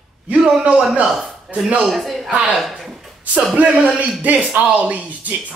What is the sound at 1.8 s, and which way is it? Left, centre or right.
Speech, centre.